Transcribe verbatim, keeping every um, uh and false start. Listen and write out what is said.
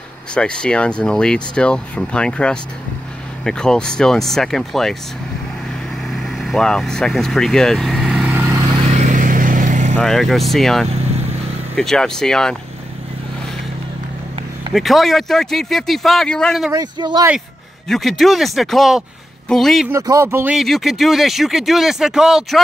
Looks like Sion's in the lead still from Pinecrest. Nicole's still in second place. Wow, second's pretty good. All right, there goes Sion. Good job, Sion. Nicole, you're at thirteen fifty-five. You're running the race of your life. You can do this, Nicole. Believe, Nicole, believe you can do this. You can do this, Nicole. Trust.